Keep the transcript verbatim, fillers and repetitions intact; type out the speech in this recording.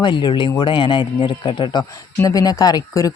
വല്യുള്ളിയും കൂടെ ഞാൻ അരിഞ്ഞെടുക്കട്ടെ കേട്ടോ. എന്നാൽ പിന്നെ കറിക്കൊരു.